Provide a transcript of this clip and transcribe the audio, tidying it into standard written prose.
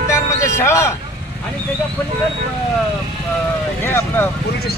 म्हणजे शाळा आणि त्याच्या पलीकडे हे आपलं पोलीस.